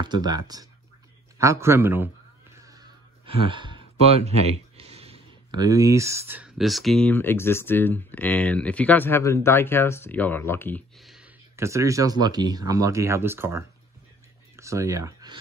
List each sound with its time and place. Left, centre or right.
0.0 s speech: centre
2.6 s a sound: centre
4.7 s speech: right; by 11.2 s centre
11.5 s speech: centre